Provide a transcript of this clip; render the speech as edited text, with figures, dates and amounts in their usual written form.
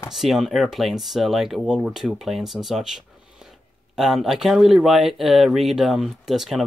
see on airplanes, like World War II planes and such. And I can't really read this kind of